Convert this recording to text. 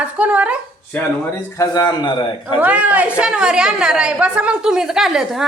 आज कोण वार आहे? शनिवारीच खाजा आणणार आहे. होय होय, शनिवारी आणणार आहे. बसा मग तुम्हीच घालत. हा.